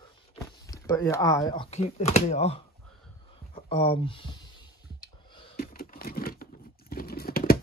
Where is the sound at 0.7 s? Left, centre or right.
Centre.